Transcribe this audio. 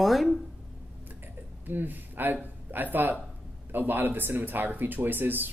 Fine. I thought a lot of the cinematography choices